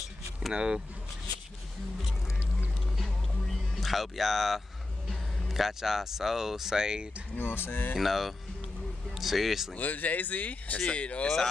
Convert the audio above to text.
You know, hope y'all got y'all soul saved. You know what I'm saying? You know, seriously. Lil Jay-Z? Shit, it's